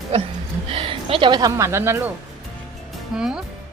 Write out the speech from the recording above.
แม่จะไปทำหมันแล้วนะลูก หืม